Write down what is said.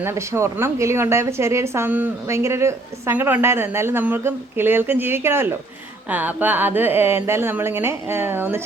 പക്ഷെ ഒരെണ്ണം കിളി കൊണ്ടുപോയപ്പോൾ ചെറിയൊരു ഭയങ്കര ഒരു സങ്കടം ഉണ്ടായിരുന്നു. എന്നാലും നമ്മൾക്കും കിളികൾക്കും ജീവിക്കണമല്ലോ. അപ്പോൾ അത് എന്തായാലും നമ്മളിങ്ങനെ ഒന്ന്.